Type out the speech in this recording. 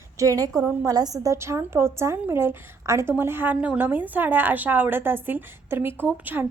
जेणेकरून मलासुद्धा छान प्रोत्साहन मिळेल. आणि तुम्हाला ह्या नवनवीन साड्या अशा आवडत असतील तर मी खूप छान.